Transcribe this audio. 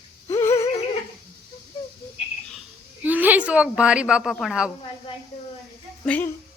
એને શોખ ભારી બાપા પણ આવો.